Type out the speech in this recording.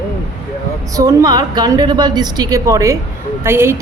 সোনমার্গ গান্ডেরবাল ডিস্ট্রিক্টে পড়ে, তাই এই।